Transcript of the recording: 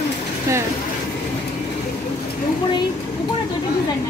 হ্যাঁ। উপরে তো এটা ডিজাইন।